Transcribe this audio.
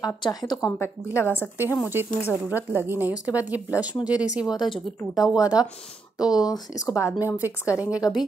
आप चाहें तो कॉम्पैक्ट भी लगा सकते हैं, मुझे इतनी ज़रूरत लगी नहीं। उसके बाद ये ब्लश मुझे रिसीव हुआ था जो कि टूटा हुआ था, तो इसको बाद में हम फिक्स करेंगे कभी।